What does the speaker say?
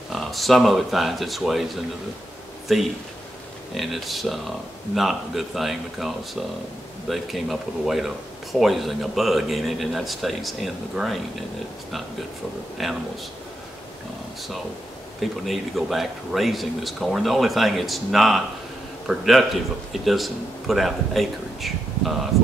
Some of it finds its ways into the feed, and it's not a good thing because they've came up with a way to poison a bug in it, and that stays in the grain, and it's not good for the animals. So people need to go back to raising this corn. The only thing, it's not productive, it doesn't put out the acreage. If